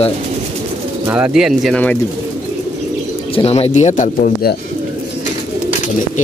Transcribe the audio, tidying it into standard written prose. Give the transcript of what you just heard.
নাড়া দিয়ে নিচে নামাই দিব, নিচে নামাই দিয়ে তারপর মানে।